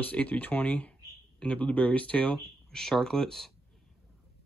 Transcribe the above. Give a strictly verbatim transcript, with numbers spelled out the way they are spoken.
A three twenty in the Blueberries tail, sharklets.